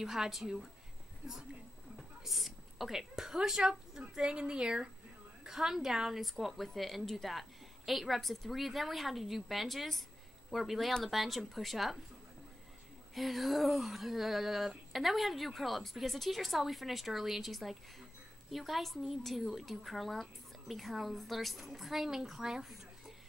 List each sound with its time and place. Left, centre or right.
0.0 s a woman's voice: centre
2.0 s a woman's voice: centre
13.1 s a woman's voice: centre